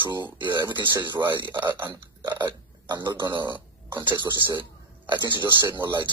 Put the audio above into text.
True. Yeah, everything she said is right. I'm not gonna contest what she said. I think she just said more light.